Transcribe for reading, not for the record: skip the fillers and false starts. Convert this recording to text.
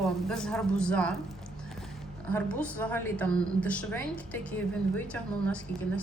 Без гарбуза. Гарбуз взагалі там дешевенький такий, він витягнув на скільки? На